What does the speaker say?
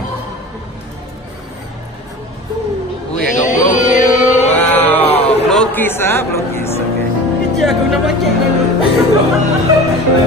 Oh, I got blow. Wow, blow kiss ah, blow kiss. Okay. Kecil aku nak pakai dulu.